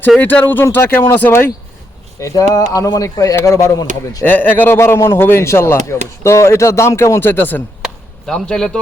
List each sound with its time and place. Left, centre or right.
0.2 s speech: left
2.2 s speech: left
4.2 s speech: left
7.3 s speech: left
8.3 s a man's voice: centre